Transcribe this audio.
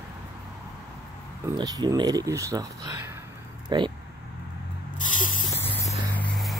Unless you made it yourself, right?